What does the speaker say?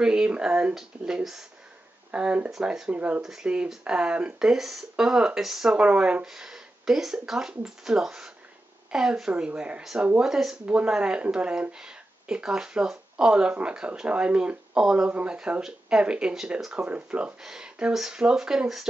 Cream and loose, and it's nice when you roll up the sleeves. This is so annoying. This got fluff everywhere. So I wore this one night out in Berlin. It got fluff all over my coat. Now I mean all over my coat. Every inch of it was covered in fluff. There was fluff getting stuck.